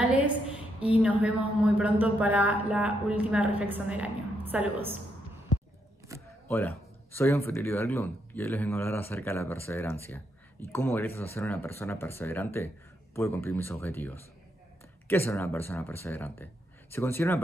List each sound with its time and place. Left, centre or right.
0.0 s a sound: centre
0.7 s a woman's voice: centre
6.4 s speech: centre